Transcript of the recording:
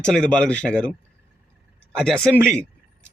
లేదు బాలకృష్ణ గారు, అది అసెంబ్లీ.